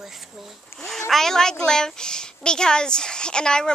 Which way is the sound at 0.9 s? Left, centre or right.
Centre.